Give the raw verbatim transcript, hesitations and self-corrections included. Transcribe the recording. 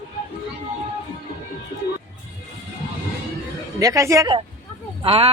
દેખાય છે કે? હા.